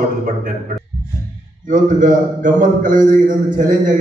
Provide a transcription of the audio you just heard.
ಇವತ್ತು ಗಮ್ಮತ್ ಕಲಾವಿದರಿಗೆ ಇದೊಂದು ಚಾಲೆಂಜ್.